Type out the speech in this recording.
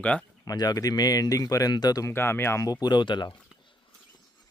म्हणजे अगदी मे एंडिंगपर्यंत तुमका आम्ही आंबो पुरवतला.